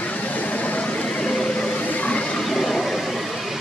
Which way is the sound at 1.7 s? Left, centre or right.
Left.